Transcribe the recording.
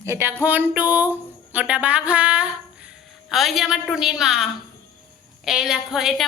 এটা ঘন্টু, ওটা বাঘা, ওই যে আমার টুনির মা। এই দেখো, এটা।